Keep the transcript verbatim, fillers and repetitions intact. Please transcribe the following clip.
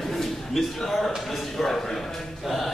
Mister Carter, Mister Carter.